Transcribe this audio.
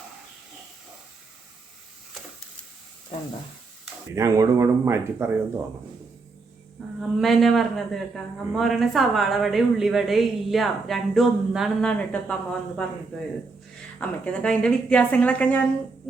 കണ്ടോ? പിന്നെ അങ്ങോട്ടും ഇങ്ങോട്ടും മാറ്റി പറയുമെന്ന് തോന്നുന്നു. അമ്മ എന്നെ പറഞ്ഞത് കേട്ടാ. അമ്മ പറയണ സവാള വട ഉള്ളിവട ഇല്ല, രണ്ടും ഒന്നാണെന്നാണ് കേട്ടോ ഇപ്പൊ അമ്മ വന്ന് പറഞ്ഞിട്ട് പോയത്. അമ്മയ്ക്ക് എന്നിട്ട് അതിന്റെ വ്യത്യാസങ്ങളൊക്കെ ഞാൻ